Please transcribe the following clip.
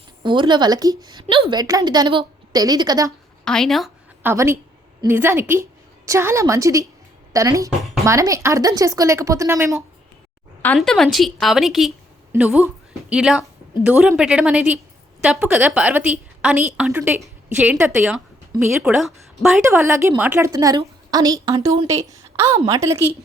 ఊర్లో వాళ్ళకి నువ్వెట్లాంటి దానివో తెలియదు కదా. అయినా అవని నిజానికి చాలా మంచిది. తనని మనమే అర్థం చేసుకోలేకపోతున్నామేమో. అంత మంచి అవనికి నువ్వు ఇలా దూరం పెట్టడం అనేది తప్పు కదా పార్వతి అని అంటుంటే, ఏంటత్తయ్య మీరు కూడా బయట వాళ్ళలాగే మాట్లాడుతున్నారు అని అంటూ ఉంటే ఆ మాటలకి.